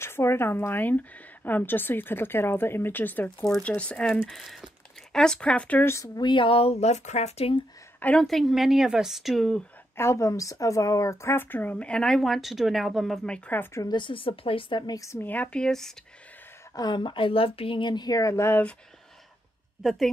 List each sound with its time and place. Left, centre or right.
0.0 s a woman's voice: left; by 4.2 s centre
4.3 s a woman's voice: centre
6.1 s speech: left
8.2 s a woman's voice: centre
9.9 s speech: left
11.5 s a woman's voice: left
13.8 s speech: left
15.0 s speech: left
15.2 s a woman's voice: centre
15.6 s a woman's voice: centre
16.7 s a woman's voice: left
17.0 s speech: left
19.8 s a woman's voice: centre